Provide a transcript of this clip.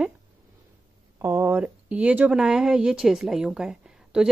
और ये जो बनाया है ये 6 सिलाइयों का है। तो।